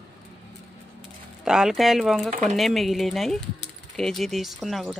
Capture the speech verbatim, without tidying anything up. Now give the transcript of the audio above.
తాలకాయలు వంగ కొన్నే మిగిలినాయి, కేజీ తీసుకున్నా కూడా.